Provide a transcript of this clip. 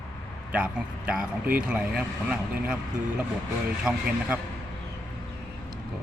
จ่าของตัวเองเท่าไหร่นะครับผลงานของตัวเองนะครับ คือรับบทโดยชองเพนนะครับ